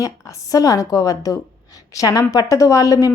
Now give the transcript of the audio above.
అస్సలు అనుకోవద్దు. క్షణం పట్టదు వాళ్ళు.